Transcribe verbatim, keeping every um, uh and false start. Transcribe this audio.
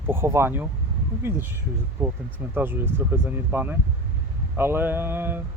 Pochowaniu. No widać, że po tym cmentarzu jest trochę zaniedbany, ale.